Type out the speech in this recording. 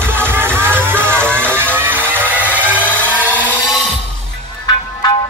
(no speech)